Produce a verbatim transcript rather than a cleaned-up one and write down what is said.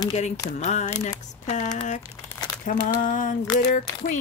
I'm getting to my next pack. Come on, Glitter Queen.